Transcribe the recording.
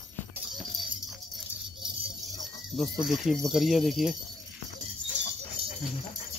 दोस्तों देखिए बकरियां देखिए।